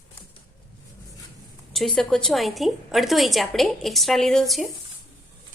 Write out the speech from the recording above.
જોઈ શકો છો, અહીંથી અડધો ઇંચ આપણે એક્સ્ટ્રા લીધો છે.